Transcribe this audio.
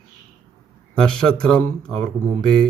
നക്ഷത്രം അവർക്ക് മുമ്പേ.